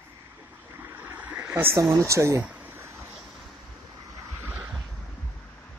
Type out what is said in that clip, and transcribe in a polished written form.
Kastamonu çayı.